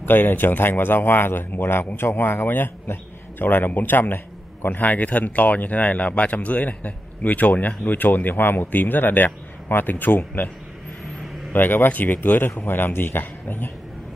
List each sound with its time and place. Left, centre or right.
0.0 s a man's voice: left
11.5 s a man's voice: left